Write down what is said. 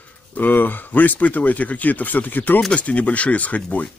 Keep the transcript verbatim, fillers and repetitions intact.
Вы испытываете какие-то все-таки трудности небольшие с ходьбой.